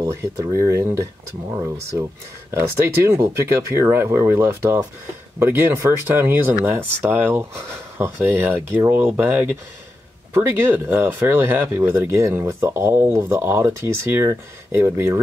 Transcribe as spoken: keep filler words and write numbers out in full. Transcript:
Hit the rear end tomorrow. So uh, stay tuned. We'll pick up here right where we left off. But again, first time using that style of a uh, gear oil bag. Pretty good. Uh, fairly happy with it. Again, with the, all of the oddities here, it would be